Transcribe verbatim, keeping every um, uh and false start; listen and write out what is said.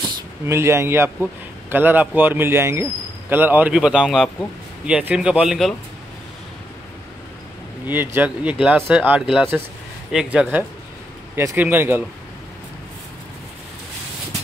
मिल जाएंगे आपको, कलर आपको और मिल जाएंगे, कलर और भी बताऊंगा आपको। ये आइसक्रीम का बॉल निकालो। ये जग, ये गिलास है, आठ गिलासेस, एक जग है। ये आइसक्रीम का निकालो।